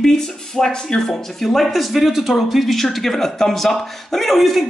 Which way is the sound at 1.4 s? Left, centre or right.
Centre.